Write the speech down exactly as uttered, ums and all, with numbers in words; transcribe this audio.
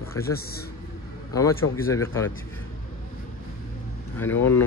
Bakacağız. Ama çok güzel bir kara tip. Yani on.